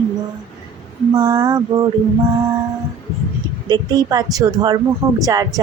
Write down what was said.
মা, মা বড় মা। দেখতেই পাচ্ছ, ধর্ম হোক যার যার।